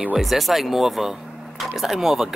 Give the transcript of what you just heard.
Anyways, that's like more of a, it's like more of a.